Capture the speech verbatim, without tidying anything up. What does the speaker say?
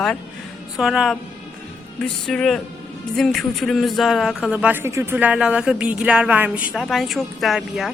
Sonra bir sürü bizim kültürümüzle alakalı, başka kültürlerle alakalı bilgiler vermişler. Bence çok güzel bir yer.